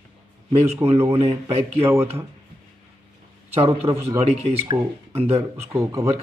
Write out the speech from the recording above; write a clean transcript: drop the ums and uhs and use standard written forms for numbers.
में उसको उन लोगों ने पैक किया हुआ था। चारों तरफ उस गाड़ी के इसको अंदर उसको कवर।